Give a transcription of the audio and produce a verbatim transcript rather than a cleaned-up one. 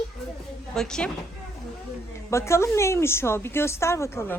Bakayım. Bakalım neymiş o? Bir göster bakalım.